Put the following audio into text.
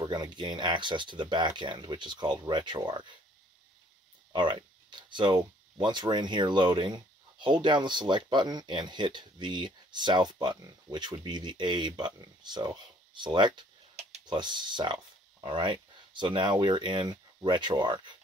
We're going to gain access to the back end, which is called RetroArch. All right, so once we're in here loading, hold down the select button and hit the south button, which would be the A button. So select plus south. All right, so now we are in RetroArch.